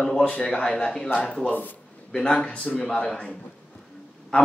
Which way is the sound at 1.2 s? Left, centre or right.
Left.